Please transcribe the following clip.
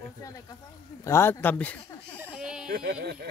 Porción de café. Ah, también. Sí.